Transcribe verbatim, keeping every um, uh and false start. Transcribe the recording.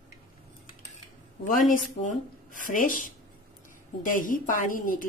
One spoon fresh दही पानी निकले।